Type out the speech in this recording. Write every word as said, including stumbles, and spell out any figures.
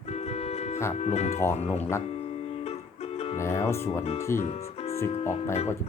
ภาพลงทองลงรัก แล้วส่วนที่สึกออกไปก็จะ